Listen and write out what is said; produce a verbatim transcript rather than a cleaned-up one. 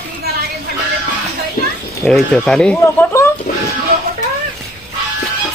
এই তো তাহলে।